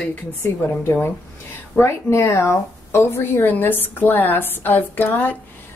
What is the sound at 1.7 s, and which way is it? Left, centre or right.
A woman's voice, left.